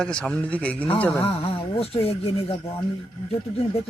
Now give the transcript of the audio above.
সামনের দিকে এগিয়ে নিয়ে যাবেন? হ্যাঁ, অবশ্যই এগিয়ে নিয়ে যাবো আমি যতদিন বেঁচে।